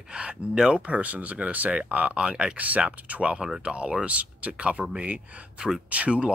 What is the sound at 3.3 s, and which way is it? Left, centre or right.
Speech, centre.